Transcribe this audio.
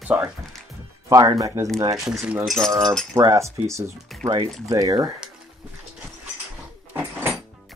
Sorry. Firing mechanism actions, and those are our brass pieces right there.